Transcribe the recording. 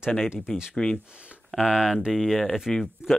1080p screen. And if you've got